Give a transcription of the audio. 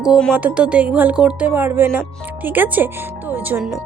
গোমাতা তো দেখভাল করতে পারবে না, ঠিক আছে? তো ওই জন্য।